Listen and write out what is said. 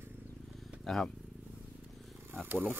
นะครับ กดลง